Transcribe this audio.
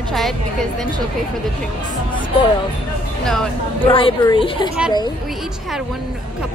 Try it because then she'll pay for the drinks. Spoiled. No. Bribery. We each had one cup.